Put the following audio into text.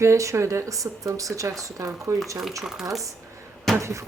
Ve şöyle ısıttığım sıcak sudan koyacağım, çok az. Hafif.